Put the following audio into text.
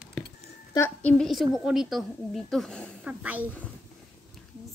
Isubo ko dito. Dito. Papay.